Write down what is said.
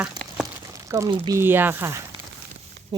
ก็มีเบียร์ค่ะ